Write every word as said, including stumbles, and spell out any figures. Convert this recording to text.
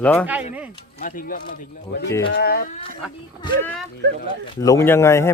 เหรอ ใกล้นี่ มาถึงแล้วมาถึงแล้ว โอเค ลงยังไงให้